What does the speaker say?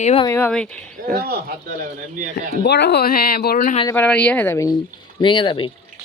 এভাবে এভাবে। বড় হ্যাঁ, বড় না হলে পরে আবার ইয়ে হয়ে যাবে, ভেঙে যাবে।